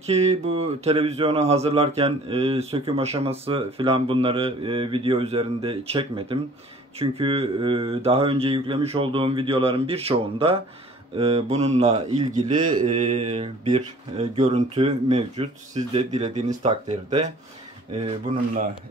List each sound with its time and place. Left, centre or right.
0.0 s speech: right